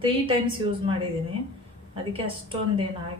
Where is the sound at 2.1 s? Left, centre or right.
Centre.